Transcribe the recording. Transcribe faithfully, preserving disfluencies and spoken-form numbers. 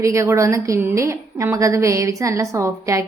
ഒരിക്കൽ കൂടെ ഒന്ന് കിണ്ടി നമുക്കത് വേവിച്ച് നല്ല സോഫ്റ്റാക്കി.